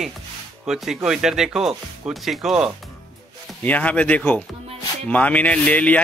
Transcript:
कुछ सीखो, इधर देखो, कुछ सीखो। यहाँ पे देखो मामी ने ले लिया।